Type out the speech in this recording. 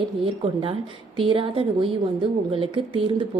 மேற்கொண்டால் தீராத நோய் வந்து உங்களுக்கு தீர்ந்து.